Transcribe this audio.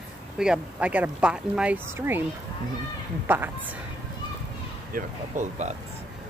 I got a bot in my stream. Bots. You have a couple of bots.